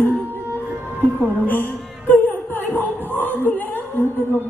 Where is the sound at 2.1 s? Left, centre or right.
Left.